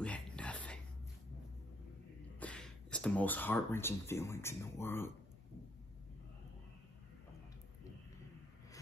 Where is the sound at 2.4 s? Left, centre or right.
Centre.